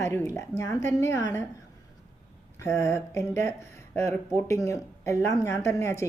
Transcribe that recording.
ആരുമില്ല. ഞാൻ തന്നെയാണ് എന്റെ റിപ്പോർട്ടിങ്ങും എല്ലാം ഞാൻ തന്നെയാണ്.